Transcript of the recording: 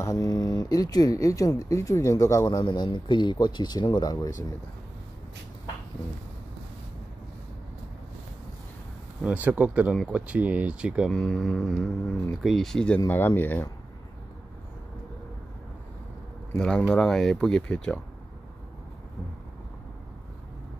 한 일주일 정도 가고 나면은 거의 꽃이 지는 걸로 알고 있습니다. 석곡들은 꽃이 지금 거의 시즌 마감이에요. 노랑노랑하게 예쁘게 폈죠.